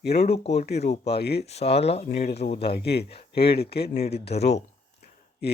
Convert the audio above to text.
2 ಕೋಟಿ ರೂಪಾಯಿ ಸಾಲ ನೀಡಿರುವುದಾಗಿ ಹೇಳಿಕೆ ನೀಡಿದ್ದರು. ಈ.